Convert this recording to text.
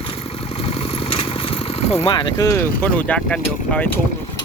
ลงมานี่คือคนฮู้จักกันอยู่ เขาไอ้ทุ่ง